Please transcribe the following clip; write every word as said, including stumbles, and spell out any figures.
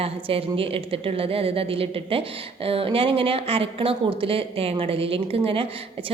ചിരണ്ടി എടുത്തിട്ടുള്ളത്. അത് അതിലിട്ടിട്ട് ഞാനിങ്ങനെ അരക്കണ കൂടുതൽ തേങ്ങ ഇടലില്ല. എനിക്കിങ്ങനെ.